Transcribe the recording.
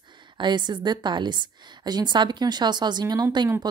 a esses detalhes. A gente sabe que um chá sozinho não tem um poder.